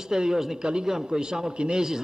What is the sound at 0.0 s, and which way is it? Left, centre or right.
A man's voice, centre.